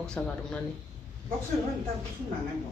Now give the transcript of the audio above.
Boxer rwnani. Boxer rwnani ta busu nangnai bo.